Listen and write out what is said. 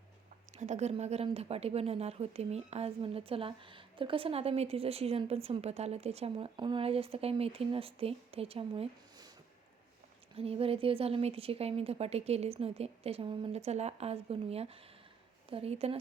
आता गरमागरम धपाटे बनवणार होते मी आज. म्हणलं चला तर कसं ना, आता मेथीचं सीझन पण संपत आलं, त्याच्यामुळं उन्हाळ्यात जास्त काही मेथी नसते त्याच्यामुळे. आणि बरेच दिवस झालं मेथीचे काही मी धपाटे केलेच नव्हते, त्याच्यामुळे म्हणलं चला आज बनवूया. तर इथं ना.